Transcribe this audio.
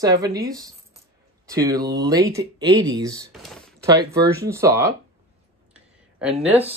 70s to late 80s type version saw. And this